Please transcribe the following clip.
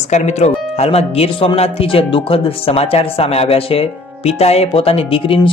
નમસ્કાર મિત્રો, હાલમાં ગીર સોમનાથથી જે દુઃખદ સમાચાર સામે આવ્યા છે, પિતાએ પોતાની દીકરીની